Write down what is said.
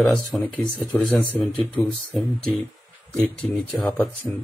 আসছে, অনেকেই স্যাচুরেশন 72, 70, 80 নিচে হাঁপাচ্ছেন।